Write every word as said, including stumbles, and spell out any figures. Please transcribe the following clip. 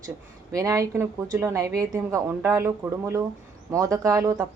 వినాయకుని పూజలో నైవేద్యంగా ఉండ్రాలు, కుడుములు, మోదకాలు.